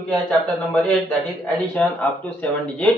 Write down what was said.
Chapter number 8, that is addition up to 7 digit.